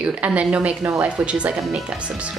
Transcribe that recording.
And then No Make No Life, which is like a makeup subscription.